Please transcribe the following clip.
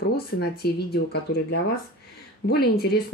Вопросы на те видео, которые для вас более интересны.